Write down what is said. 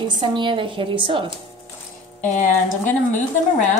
Y semilla de girasol. And I'm going to move them around.